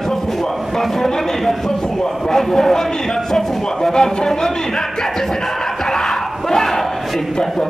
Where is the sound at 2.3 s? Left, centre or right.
Centre.